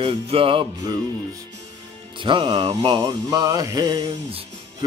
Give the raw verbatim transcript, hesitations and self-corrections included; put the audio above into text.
The blues. Time on my hands.